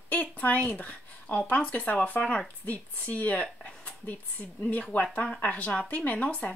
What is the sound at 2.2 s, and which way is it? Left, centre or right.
Speech, centre.